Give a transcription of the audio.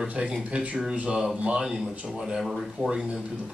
Taking pictures of monuments or whatever, reporting them to the